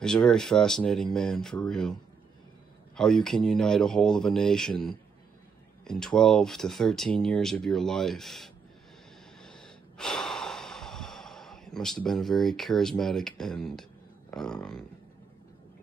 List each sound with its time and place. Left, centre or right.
0.0 s speech: centre
3.0 s speech: centre
9.4 s gasp: centre
13.4 s speech: centre